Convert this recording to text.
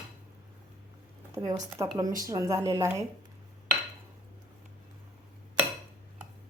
तर व्यवस्थित आपलं मिश्रण झालेलं आहे.